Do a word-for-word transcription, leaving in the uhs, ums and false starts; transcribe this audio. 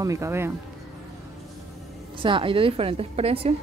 Vean. O sea, hay de diferentes precios.